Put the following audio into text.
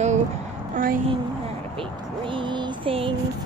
So I'm at a bakery thing.